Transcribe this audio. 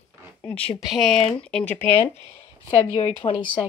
Japan, February 22nd.